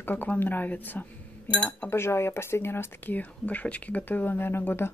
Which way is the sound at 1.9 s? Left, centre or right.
Left.